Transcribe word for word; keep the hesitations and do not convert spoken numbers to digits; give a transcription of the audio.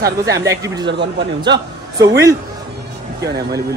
अनुसारको चाहिँ हामीले एक्टिभिटिजहरू गर्नुपर्ने हुन्छ। सो will के भने मैले विल.